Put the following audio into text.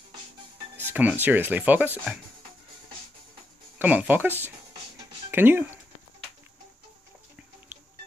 Come on, seriously, focus. Come on, focus. Can you?